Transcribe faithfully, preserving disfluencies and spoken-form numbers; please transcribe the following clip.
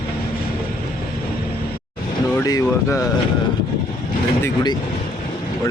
ನೋಡಿ, ಇವಾಗ ನಂದಿಗುಡಿ.